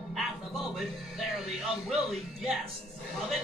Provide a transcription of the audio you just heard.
At the moment, they're the unwilling guests of